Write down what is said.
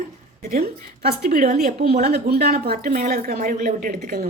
வந்துட்டு first bead வந்து எப்பவும் போல் அந்த குண்டான பார்ட்டு மேலே இருக்கிற மாதிரி உள்ளே விட்டு எடுத்துக்கோங்க.